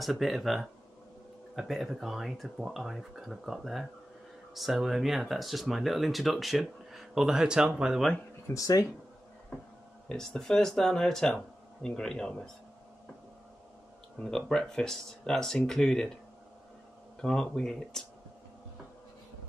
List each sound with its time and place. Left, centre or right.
0.0 s speech: centre
8.5 s speech: left
10.0 s speech: centre
14.2 s speech: centre
17.2 s speech: centre